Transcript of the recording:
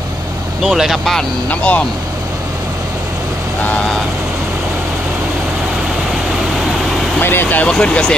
นู่นเลยครับบ้านน้ำอ้อม ไม่แน่ใจว่าขึ้นเกษ